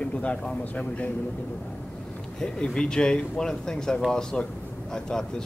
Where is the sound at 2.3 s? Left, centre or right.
Centre.